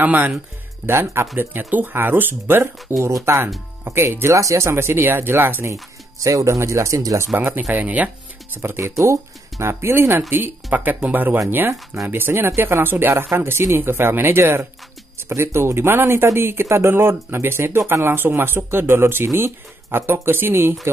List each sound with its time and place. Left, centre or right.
0.0 s speech: right
0.8 s speech: right
3.0 s speech: right
3.8 s speech: right
4.4 s speech: right
5.7 s speech: right
6.6 s speech: right
7.3 s speech: right
8.5 s speech: right
10.3 s speech: right
13.3 s speech: right